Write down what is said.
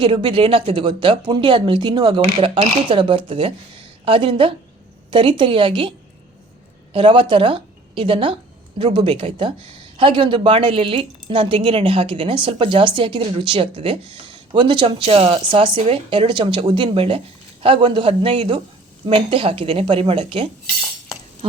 ರುಬ್ಬಿದ್ರೆ ಏನಾಗ್ತದೆ ಗೊತ್ತಾ? ಪುಂಡಿ ಆದಮೇಲೆ ತಿನ್ನುವಾಗ ಒಂಥರ ಅಂಟು ಥರ ಬರ್ತದೆ. ಆದ್ದರಿಂದ ತರಿ ತರಿಯಾಗಿ ರವೆ ಥರ ಇದನ್ನು ರುಬ್ಬಬೇಕಾಯ್ತಾ. ಹಾಗೆ ಒಂದು ಬಾಣಲೆಯಲ್ಲಿ ನಾನು ತೆಂಗಿನೆಣ್ಣೆ ಹಾಕಿದ್ದೇನೆ. ಸ್ವಲ್ಪ ಜಾಸ್ತಿ ಹಾಕಿದರೆ ರುಚಿ ಆಗ್ತದೆ. 1 ಚಮಚ ಸಾಸಿವೆ, 2 ಚಮಚ ಉದ್ದಿನಬೇಳೆ ಹಾಗೂ ಒಂದು 15 ಮೆಂತೆ ಹಾಕಿದ್ದೇನೆ ಪರಿಮಳಕ್ಕೆ.